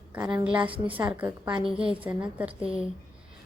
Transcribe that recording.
कारण ग्लासनी सारखं पाणी घ्यायचं ना, तर ते.